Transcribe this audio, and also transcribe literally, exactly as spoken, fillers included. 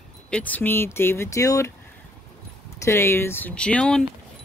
It's me, David Dude. Today is June.